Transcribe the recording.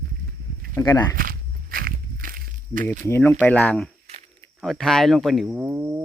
มันก็น่ะ หลืบหินลงไปล่าง เฮาถ่ายลงไปนี่ โอ